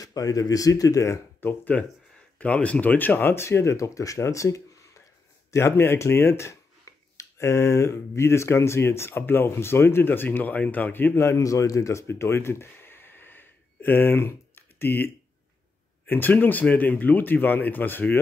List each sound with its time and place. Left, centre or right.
0.0 s speech: left
1.4 s speech: left
5.5 s speech: left
11.1 s speech: left
11.4 s speech: left
12.1 s a sound: left
16.1 s speech: left